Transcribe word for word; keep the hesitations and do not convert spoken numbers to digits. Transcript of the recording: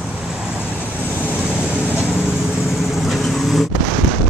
(no speech)